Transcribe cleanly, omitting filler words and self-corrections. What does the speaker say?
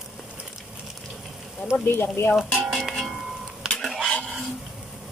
แต่รสดีอย่างเดียว